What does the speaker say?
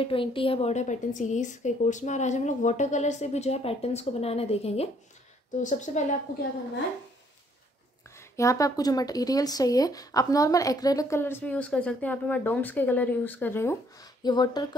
20 है border pattern series के course में, और आज हम लोग वाटर कलर से भी जो है पैटर्न्स को बनाना देखेंगे। तो सबसे पहले आपको क्या करना है, यहाँ पे आपको जो मटेरियल्स चाहिए, आप normal acrylic colours भी यूज़ कर सकते हैं। यहाँ पे मैं डोम्स के कलर यूज़ कर रही हूँ। ये वाटर